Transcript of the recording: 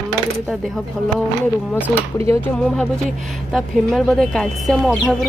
ଜମାରୁ ବି ତା ଦେହ ଭଲ ହେଉନି, ରୁମ ସବୁ ଉପୁଡ଼ି ଯାଉଛି। ମୁଁ ଭାବୁଛି ତା ଫିମେଲ୍ ବୋଧେ କ୍ୟାଲସିୟମ୍ ଅଭାବରୁ।